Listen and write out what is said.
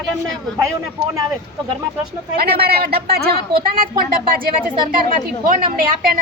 ભાઈઓને ફોન આવે તો ઘરમાં પ્રશ્ન થાય. અને અમારા આવા ડબ્બા જેવા પોતાના જ ફોન ડબ્બા જેવા છે. સરકારમાંથી ફોન અમને આપ્યા.